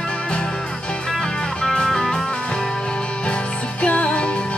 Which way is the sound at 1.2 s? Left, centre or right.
Centre.